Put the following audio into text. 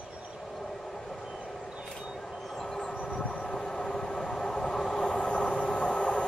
(no speech)